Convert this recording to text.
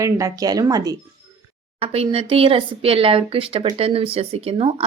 ഉണ്ടാക്കിയാലും മതി. അപ്പോൾ ഇന്നത്തെ ഈ റെസിപ്പി എല്ലാവർക്കും ഇഷ്ടപ്പെട്ടെന്ന് വിശ്വസിക്കുന്നു.